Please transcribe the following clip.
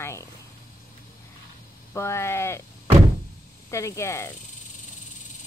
But then again,